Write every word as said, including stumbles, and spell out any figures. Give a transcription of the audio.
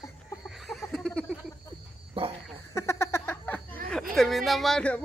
Termina mal.